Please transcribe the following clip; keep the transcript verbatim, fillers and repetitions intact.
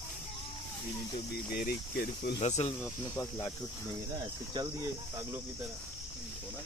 We need to be very careful. दरअसल अपने पास लाठी उठी नहीं है ना, ऐसे चल दिए पागलों की तरह। होना।